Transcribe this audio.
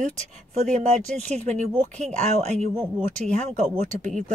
For the emergencies when you're walking out and you want water, you haven't got water, but you've got